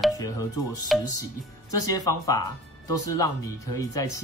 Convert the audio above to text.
学合作实习，这些方法都是让你可以在企